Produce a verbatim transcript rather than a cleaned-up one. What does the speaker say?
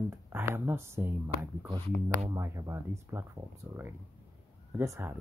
I am not saying much because you know much about these platforms already. I just had.